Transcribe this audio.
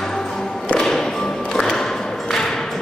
(no speech)